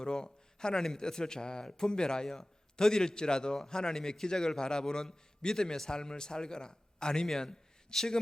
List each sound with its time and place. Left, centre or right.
0.0 s a man's voice: centre